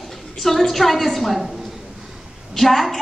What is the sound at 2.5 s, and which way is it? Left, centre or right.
Speech, centre.